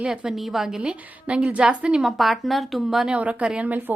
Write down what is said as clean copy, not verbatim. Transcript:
ಅಥವಾ ನೀವಾಗಿರ್ಲಿ, ನಂಗೆ ಇಲ್ಲಿ ಜಾಸ್ತಿ ನಿಮ್ಮ ಪಾರ್ಟ್ನರ್ ತುಂಬಾನೇ ಅವರ ಕರಿಯರ್ ಮೇಲೆ.